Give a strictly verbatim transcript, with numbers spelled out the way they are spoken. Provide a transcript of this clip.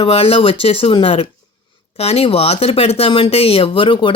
వాళ్ళు వచ్చేసి ఉన్నారు. కానీ వాతలు పెడతామంటే ఎవ్వరూ కూడా.